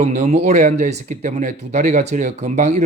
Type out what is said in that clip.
너무 오래 앉아 있었기 때문에 두 다리가 저려 금방.